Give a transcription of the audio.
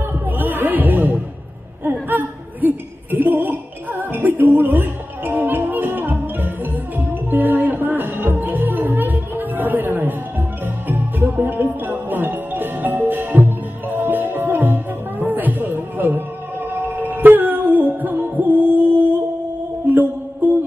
เฮ้ย สีโบ ไม่ดูเลย เป็นอะไรอะป้า เขาเป็นอะไร แวบๆหรือตาขวาด สงสัยเขินเขิน เจ้าคำคู หนุ่มกุ้ง